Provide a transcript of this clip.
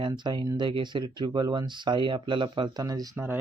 यांचा हिंद केसरी 111 साई आपल्याला पळताना दिसणार आहे.